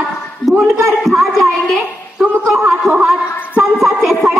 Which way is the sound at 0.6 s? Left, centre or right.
Right.